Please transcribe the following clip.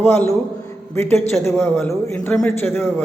వాళ్ళు బీటెక్ చదివే వాళ్ళు, ఇంటర్మీడియట్ చదివే.